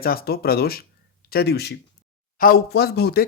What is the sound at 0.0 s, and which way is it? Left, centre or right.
Speech, left.